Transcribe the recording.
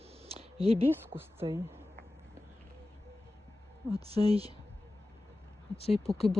Гібіскус цей. А цей поки.